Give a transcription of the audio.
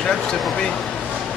C'est pas pire.